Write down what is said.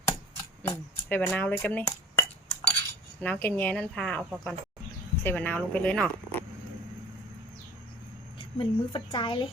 ใส่บะนาวเลยกำนี่ นาวแก่นแยนั่นผ่าเอาพอก่อน ใส่บะนาวลงไปเลยเนาะ เหมือนมือปัจจัยเลย